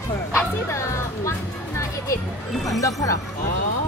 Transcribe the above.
I see the 1988. 응답하라.